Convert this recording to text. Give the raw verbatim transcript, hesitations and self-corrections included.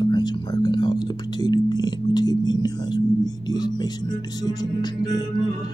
Marking all the protective beings protect me now as we read this. Makes no deception the trick happens.